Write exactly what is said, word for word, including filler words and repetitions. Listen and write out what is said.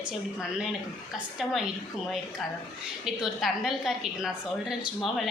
வச்சு அப்படி பண்ணால் எனக்கு கஷ்டமாக இருக்குமா இருக்காதா? நேற்று ஒரு தண்டல்கார்கிட்ட நான் சொல்கிறேன், சும்மா.